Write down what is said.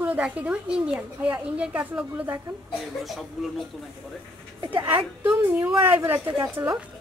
দেখিয়ে দেবো ইন্ডিয়ান। ভাইয়া, ইন্ডিয়ান ক্যাটালগুলো দেখান। এগুলো সবগুলো নতুন একেবারে। এটা একদম নিউ অ্যারাইভেল একটা ক্যাটালগ।